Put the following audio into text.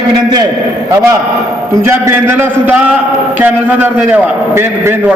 विनंती आहे हवा तुमच्या बेंदला सुद्धा कॅनलचा दर्जा द्यावा. बेंदवाडा.